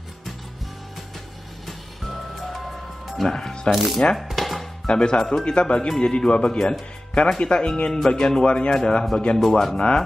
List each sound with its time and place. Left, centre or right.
2.5 s music: centre
3.3 s speech: centre
3.7 s chopping: centre
4.2 s music: centre
4.8 s speech: left
9.4 s speech: centre
9.8 s speech: left